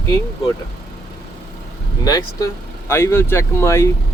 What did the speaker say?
Good. Next, I will check my